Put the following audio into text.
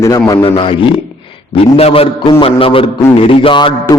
மன்னனாகி விண்ணவர்க்கும் மன்னவர்க்கும் நெறிகாட்டும்.